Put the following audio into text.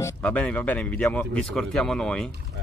Va bene, va bene, vi scortiamo noi.